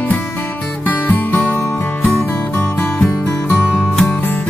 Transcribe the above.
(no speech)